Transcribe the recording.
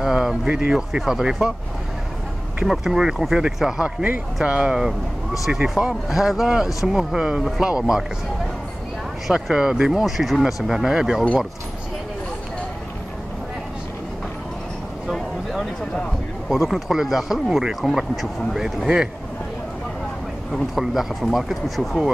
فيديو خفيفة ظريفة كما كنت نوري لكم في هذيك تاع هاكني تاع City Farm. هذا يسموه ال flower market. Chaque dimanche يجوا الناس لهنايا يبيعوا الورد. ودوك ندخل للداخل ونوريكم، راكم تشوفوا من بعيد لهيه. دوك ندخل للداخل في ال market وتشوفوا.